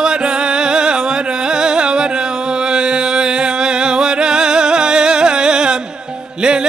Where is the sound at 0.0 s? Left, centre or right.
Right.